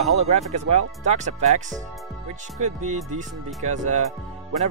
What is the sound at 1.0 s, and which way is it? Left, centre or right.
Speech, right.